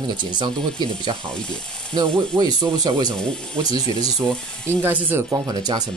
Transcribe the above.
那个减伤都会变得比较好一点。那我也说不出来为什么，我只是觉得是说，应该是这个光环的加成。